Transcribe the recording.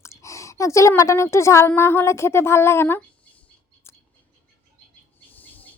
Actually mutton একটু ঝাল না হলে খেতে ভাল লাগে না।